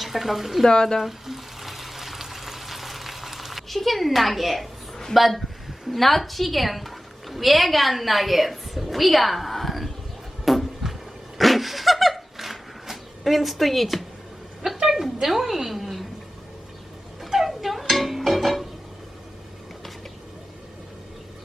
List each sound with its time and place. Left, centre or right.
0.0 s speech: centre
0.7 s speech: left
0.9 s water: centre
5.6 s a woman's voice: centre
10.4 s a sound: centre
14.6 s a sound: centre
17.2 s music: centre